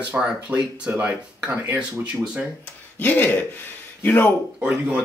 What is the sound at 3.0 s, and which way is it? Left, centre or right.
Speech, left.